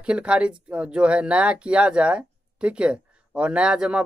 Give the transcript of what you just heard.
दाखिल खारिज जो है नया किया जाए, ठीक है, और नया जमा।